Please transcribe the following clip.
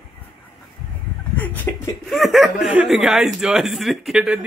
Guys Jayashree কেটে।